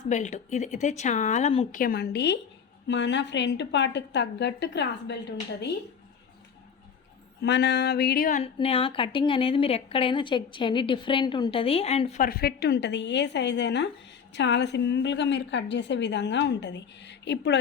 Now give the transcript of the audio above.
Belt ఇది అయితే చాలా ముఖ్యమండి. మన ఫ్రంట్ పార్ట్కి తగ్గట్టు క్రాస్ బెల్ట్ ఉంటుంది. మన వీడియో నా కటింగ్ అనేది మీరు ఎక్కడైనా చెక్ చేయండి, డిఫరెంట్ ఉంటుంది అండ్ పర్ఫెక్ట్ ఉంటుంది. ఏ సైజ్ అయినా చాలా సింపుల్గా మీరు కట్ చేసే విధంగా ఉంటుంది. ఇప్పుడు.